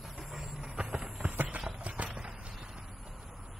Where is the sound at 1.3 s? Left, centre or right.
Right.